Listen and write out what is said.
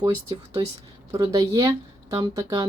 Постів хтось продає. Там така.